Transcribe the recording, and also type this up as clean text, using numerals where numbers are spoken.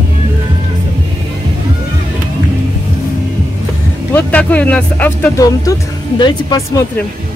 Вот такой у нас автодом тут. Давайте посмотрим.